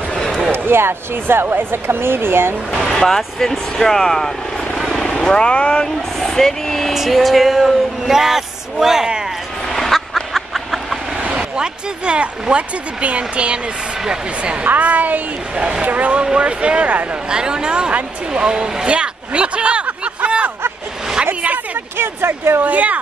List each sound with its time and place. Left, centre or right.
0.1 s a sound: centre
0.5 s speech: right
2.9 s speech: centre
4.7 s vehicle: centre
5.2 s speech: centre
6.1 s speech: centre
6.9 s speech: centre
9.7 s duck: centre
10.3 s a sound: centre
11.3 s speech: centre; by 15.2 s right
15.5 s speech: right
21.9 s speech: right
22.6 s speech: right